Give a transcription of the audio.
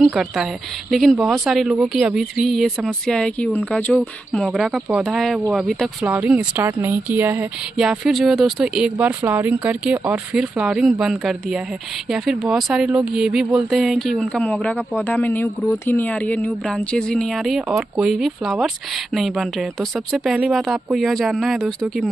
करता है। लेकिन बहुत सारे लोगों की अभी भी ये समस्या है कि उनका जो मोगरा का पौधा है वो अभी तक फ्लावरिंग स्टार्ट नहीं किया है, या फिर जो है दोस्तों एक बार फ्लावरिंग करके और फिर फ्लावरिंग बंद कर दिया है, या फिर बहुत सारे लोग ये भी बोलते हैं कि उनका मोगरा का पौधा में न्यू ग्रोथ ही नहीं आ रही है, न्यू ब्रांचेज ही नहीं आ रही है और कोई भी फ्लावर्स नहीं बन रहे हैं। तो सबसे पहली बात आपको यह जानना है दोस्तों कि